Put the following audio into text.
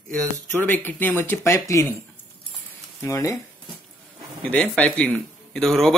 ఈరోజు చూడబోయే kit name వచ్చి పైప్ క్లీనింగ్. ఇంకోండి, ఇదే పైప్ క్లీనింగ్. ఇది ఒక రోబో.